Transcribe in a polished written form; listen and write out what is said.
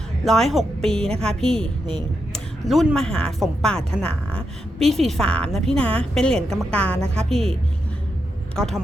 106 ปีนะคะพี่นี่ รุ่นมหาสมปรารถนา ปี 43 นะพี่นะ เป็นเหรียญกรรมการนะคะพี่กทม.